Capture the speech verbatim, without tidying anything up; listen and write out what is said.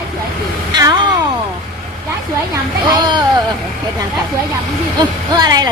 เอา ย้ายสวยยำได้ เออเฮ็ดหยังกัน ย้ายสวยยำที่ เออเอออะไรล่ะ?